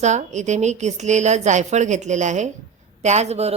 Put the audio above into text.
इथे मी किसलेलं जायफळ घेतलेलं आहे. त्याचबरोबर.